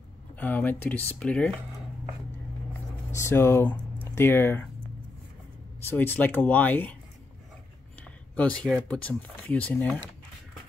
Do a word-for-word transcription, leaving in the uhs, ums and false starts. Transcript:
Uh, went to the splitter. So there, so it's like a Y. Goes here. I put some fuse in there.